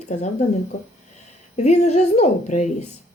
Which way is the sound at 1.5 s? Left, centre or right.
Left.